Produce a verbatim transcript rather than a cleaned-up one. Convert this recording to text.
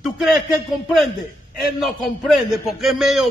¿Tú crees que él comprende? Él no comprende porque es medio.